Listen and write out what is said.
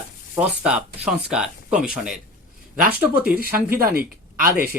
প্রস্তাব সংস্কার কমিশনের। রাষ্ট্রপতির সাংবিধানিক আদেশে।